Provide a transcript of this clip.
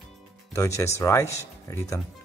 Deutsches Reich written.